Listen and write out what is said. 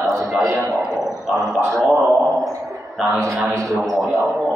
Tau sembahyang apa? Kalau pas loro nangis-nangis donga, ya Allah.